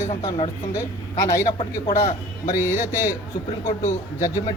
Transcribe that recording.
అంతా నడుస్తుంది. కానీ అయినప్పటికీ కూడా మరి ఏదైతే supreme court judgement.